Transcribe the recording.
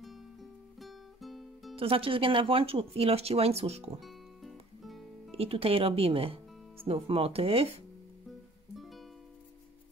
To znaczy zmiana w ilości łańcuszku. I tutaj robimy znów motyw.